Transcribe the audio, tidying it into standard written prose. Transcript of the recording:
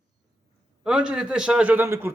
Öncelikle şarjörden bir kurtulalım.